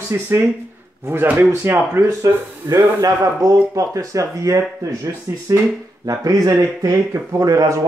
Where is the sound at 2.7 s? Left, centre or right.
Right.